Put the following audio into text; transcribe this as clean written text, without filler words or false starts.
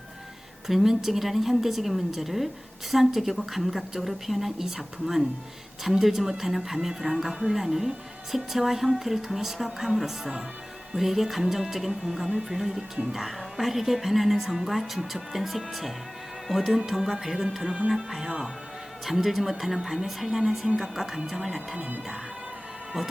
불면증이라는 현대적인 문제를 추상적이고 감각적으로 표현한 이 작품은 잠들지 못하는 밤의 불안과 혼란을 색채와 형태를 통해 시각화함으로써 우리에게 감정적인 공감을 불러일으킨다. 빠르게 변하는 선과 중첩된 색채, 어두운 톤과 밝은 톤을 혼합하여 잠들지 못하는 밤의 산란한 생각과 감정을 나타낸다.